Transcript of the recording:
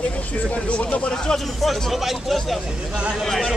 Nobody judging the first one. Nobody judged that one.